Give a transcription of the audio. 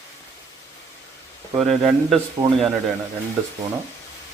ഇപ്പോൾ ഒരു 2 spoon ഞാനിടുകയാണ്, 2 spoon.